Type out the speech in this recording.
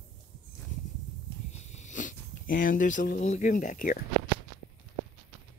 And there's a little lagoon back here.